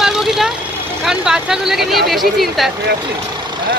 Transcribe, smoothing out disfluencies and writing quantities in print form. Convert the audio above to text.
পারবো কিনা, কারণ বাচ্চাগুলোকে নিয়ে বেশি চিন্তা।